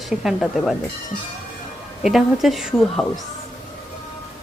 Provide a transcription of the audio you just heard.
সেখানটাতে বাজাচ্ছে। এটা হচ্ছে শু হাউস।